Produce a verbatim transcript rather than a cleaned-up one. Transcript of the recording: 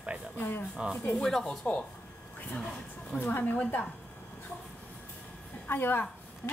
白的吧？有有啊，味道好臭。嗯，我怎么还没闻到？啊有啊。